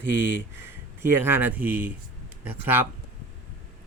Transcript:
ที เที่ยง 5 นาที นะครับ